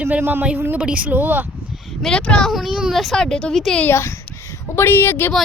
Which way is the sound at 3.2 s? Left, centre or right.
Centre.